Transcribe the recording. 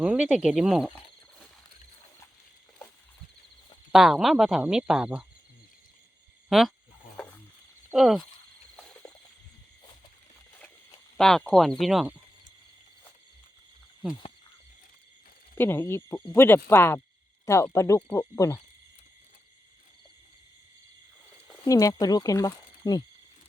มันมีแต่เขียดอีโม่ ปลาออกมาบ่เฒ่า มีปลาบ่ ฮะ เออ ปลาข่อนพี่น้อง พี่น้อง อีปุ้นน่ะปลาเฒ่า ปลาดุกปุ้นน่ะ นี่แหมปลาดุกเห็นบ่ นี่